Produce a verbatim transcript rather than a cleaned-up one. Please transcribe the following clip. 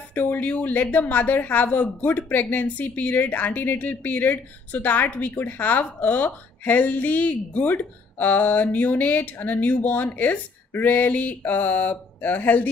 Told you, let the mother have a good pregnancy period, antenatal period, so that we could have a healthy, good uh, neonate, and a newborn is really uh, uh, healthy.